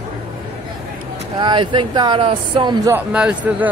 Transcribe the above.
I think that sums up most of the